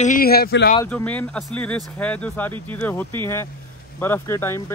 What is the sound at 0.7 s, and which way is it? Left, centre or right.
A man's voice, centre.